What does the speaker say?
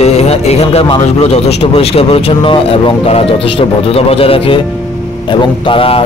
এখানকার মানুষগুলো যথেষ্ট পরিষ্কার পরিচ্ছন্ন এবং তারা যথেষ্ট ভদ্রতা বজায় রাখে এবং তারা